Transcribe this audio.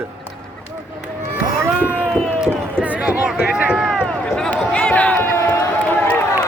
Venga, Jorge, esa es la poquina.